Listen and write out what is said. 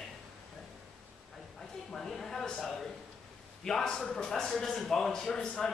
Right? I take money and I have a salary. The Oxford professor doesn't volunteer his time.